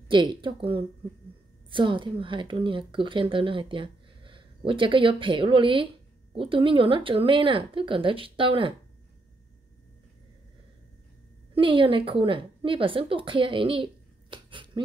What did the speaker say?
Chị cho cô do thế mà hai chỗ nhà cứ khen tới nó hai tiền ôi chả cái vô phèo luôn đi cú tụi mình nhỏ nó trường mê nè thứ cần tới tao nè nè giờ này khu nè nè bà sáng tôi kia ấy nè.